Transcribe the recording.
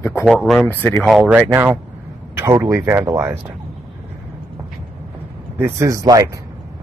The courtroom, City Hall right now, totally vandalized. This is like